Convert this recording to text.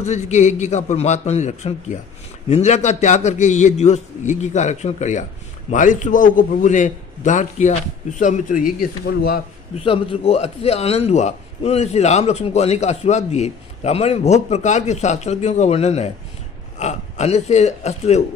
जी के यज्ञ का परमात्मा ने रक्षण किया। निंद्रा का त्याग करके ये दिवस यज्ञ का रक्षण किया। मारीच सुबाहु को प्रभु ने उद्धार किया। विश्वामित्र यज्ञ सफल हुआ। विश्वामित्र को अतिशय आनंद हुआ। उन्होंने श्री राम लक्ष्मण को अनेक आशीर्वाद दिए। रामायण में बहुत प्रकार के शास्त्रज्ञों का वर्णन है। अन्य से अस्त्र।